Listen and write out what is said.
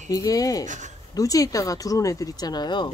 이게 노지에 있다가 들어온 애들 있잖아요.